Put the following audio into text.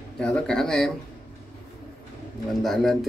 Chào tất cả anh em, mình lại lên.